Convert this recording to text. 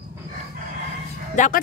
เราก็